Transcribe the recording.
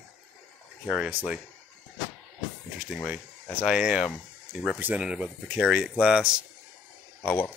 Precariously. Interestingly, as I am a representative of the precariat class, I walk